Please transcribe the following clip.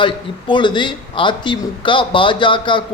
இப்பொழுது அதிமுக பாஜக.